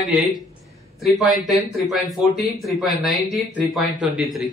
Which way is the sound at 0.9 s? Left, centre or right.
Centre.